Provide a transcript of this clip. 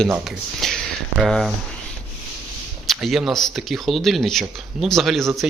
Одинакові. Є в нас такий холодильничок. Ну, взагалі, за цей